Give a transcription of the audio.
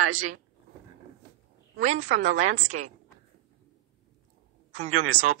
Wind from the landscape. 풍경에서.